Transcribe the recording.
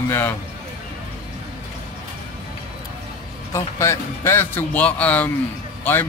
That's basically what I